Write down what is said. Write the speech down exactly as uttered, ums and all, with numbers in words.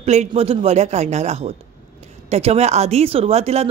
प्लेटमधून वड्या काढणार आहोत. त्याच्यामुळे आधी सुरुवातीला.